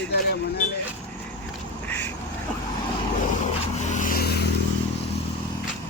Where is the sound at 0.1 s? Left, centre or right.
Left.